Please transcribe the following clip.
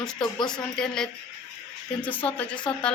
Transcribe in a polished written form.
नुसतं बसून त्यांना त्यांचं स्वतःचे स्वतःला.